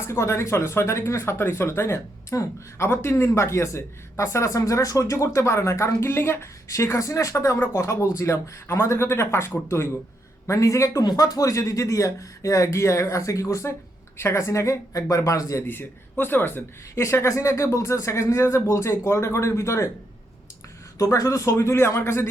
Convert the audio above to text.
আজকে কত তারিখ চলে? 6 তারিখ কিনা 7 তারিখ চলে, তাই না? আবার 3 দিন বাকি আছে। তাছাড়া সামসারা সহ্য করতে পারে না, কারণ কি লেগে শেখ হাসিনার সাথে আমরা কথা বলছিলাম, আমাদেরকে তো এটা পাশ করতে হইব। মানে নিজেকে একটু মহৎ পরিচয় দিতে দিয়ে গিয়ে আজকে কি করছে, শেখ হাসিনাকে একবার বাঁশ দিয়ে দিছে, বুঝতে পারছেন? এই শেখ হাসিনাকে বলছে, শেখ হাসিনা যে বলছে এই কল রেকর্ডের ভিতরে তোমরা শুধু ছবি তুলি আমার কাছে।